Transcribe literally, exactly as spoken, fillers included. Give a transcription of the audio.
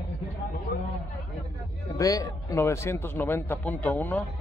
D novecientos noventa punto uno.